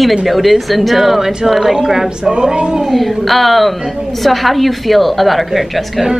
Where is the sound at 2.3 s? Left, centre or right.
Right.